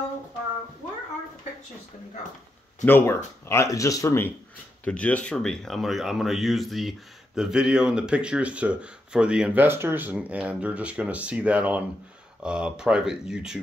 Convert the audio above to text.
Where are the pictures going to go? Nowhere. Just for me. They're just for me. I'm gonna use the video and the pictures for the investors, and they're just gonna see that on private YouTube.